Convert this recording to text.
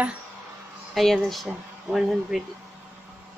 Ayan na siya. 100.